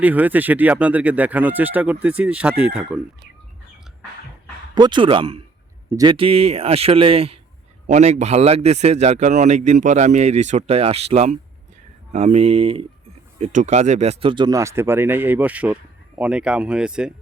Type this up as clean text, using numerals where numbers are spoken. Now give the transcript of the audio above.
হয়েছে সেটি আপনাদেরকে দেখানোর চেষ্টা করতেছি, সাথেই থাকুন। প্রচুর আম, যেটি আসলে অনেক ভাল লাগতেছে, যার কারণে অনেক দিন পর আমি এই রিসোর্টটায় আসলাম। আমি একটু কাজে ব্যস্তর জন্য আসতে পারি নাই। এই বছর অনেক আম হয়েছে।